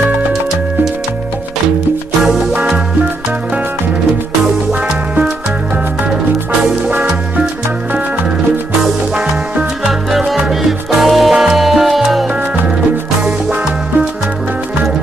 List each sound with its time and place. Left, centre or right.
9.8 s music: centre
13.2 s music: right